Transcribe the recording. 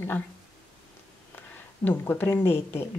Dunque prendete